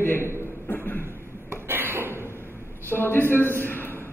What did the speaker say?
Day. So this is